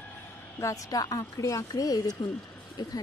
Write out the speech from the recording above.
গাছটা আঁকড়ে আঁকড়ে এই দেখুন এখানে।